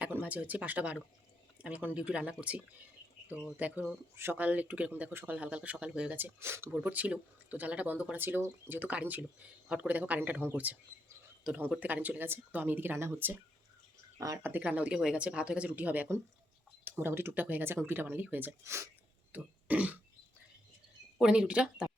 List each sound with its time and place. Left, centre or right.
0.0 s speech: right
6.4 s speech: right
6.8 s speech: right
8.2 s speech: right
8.8 s speech: right
14.2 s speech: right
14.6 s speech: right
17.0 s speech: right
18.6 s speech: right
19.3 s a sound: right
21.2 s speech: centre